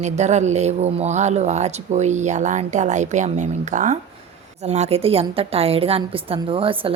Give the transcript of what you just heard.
నిద్రలు లేవు, మొహాలు వాచిపోయి ఎలా అంటే అలా అయిపోయాం మేము. ఇంకా అసలు నాకైతే ఎంత టైర్డ్గా అనిపిస్తుందో అసలు.